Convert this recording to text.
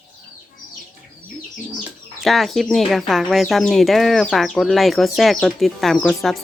จ้า คลิปนี้ก็ฝากไว้ส่ำนี้เด้อ ฝากกดไลค์ กดแชร์ กดติดตาม กดซับ